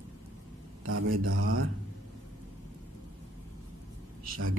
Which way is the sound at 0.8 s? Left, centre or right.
Right.